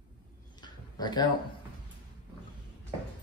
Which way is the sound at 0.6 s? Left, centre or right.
Centre.